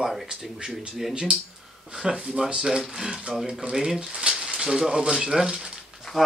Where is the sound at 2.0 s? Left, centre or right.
Centre.